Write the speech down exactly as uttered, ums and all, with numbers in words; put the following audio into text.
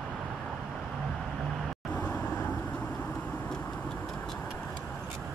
(no speech)